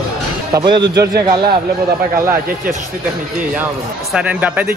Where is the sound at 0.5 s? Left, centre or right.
Centre.